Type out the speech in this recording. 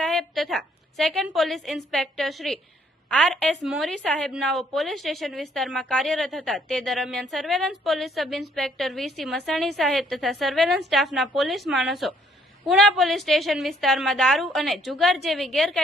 સાહેબ તથા second police inspector Shri RS મોરી સાહેબનાઓ police station વિસ્તારમાં કાર્યરત હતા. તે દરમિયાન surveillance police sub inspector VC Masani સાહેબ તથા સર્વેલન્સ સ્ટાફના પોલીસ માણસો પુણા પોલીસ સ્ટેશન વિસ્તારમાં દારૂ અને જુગાર જેવી ગેરકાયદેસર.